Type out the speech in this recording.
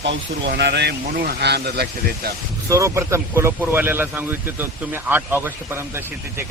पाऊस सुरू होणार आहे, म्हणून हा अंदाज लक्षात द्यायचा. सर्वप्रथम कोल्हापूरवाल्याला सांगू इच्छितो, तुम्ही 8 ऑगस्ट पर्यंत शेतीचे.